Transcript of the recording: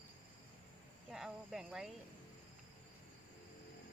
จะเอาแบ่งไว้